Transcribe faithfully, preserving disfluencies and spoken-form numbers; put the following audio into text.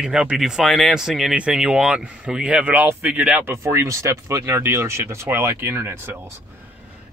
We can help you do financing, anything you want. We have it all figured out before you even step foot in our dealership. That's why I like internet sales.